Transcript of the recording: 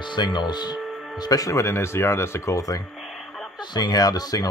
Signals, especially with an SDR, that's the cool thing. Seeing how the signal